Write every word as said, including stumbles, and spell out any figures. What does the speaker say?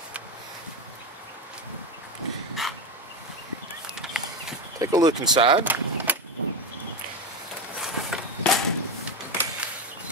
Take a look inside.